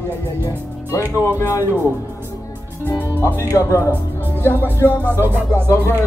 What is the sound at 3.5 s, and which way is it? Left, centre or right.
Speech, left.